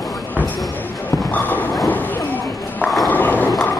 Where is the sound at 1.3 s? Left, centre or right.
Left.